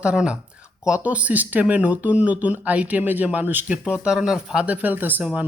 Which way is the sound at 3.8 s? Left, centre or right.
Centre.